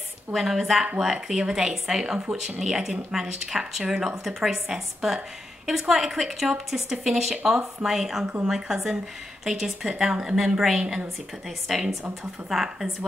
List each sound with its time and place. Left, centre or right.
0.3 s a woman's voice: centre
10.8 s a woman's voice: centre
11.4 s speech: centre